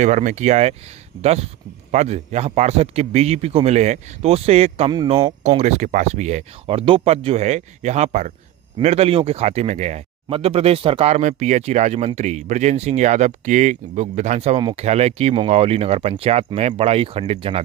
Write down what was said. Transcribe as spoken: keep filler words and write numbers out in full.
भर में किया है। दस पद यहाँ पार्षद के बीजेपी को मिले हैं तो उससे एक कम नौ कांग्रेस के पास भी है और दो पद जो है यहाँ पर निर्दलियों के खाते में गया है। मध्य प्रदेश सरकार में पीएचई राज्य मंत्री बृजेंद्र सिंह यादव के विधानसभा मुख्यालय की मुंगावली नगर पंचायत में बड़ा ही खंडित जना।